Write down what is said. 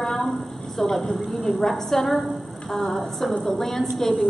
So like the Reunion Rec Center, some of the landscaping.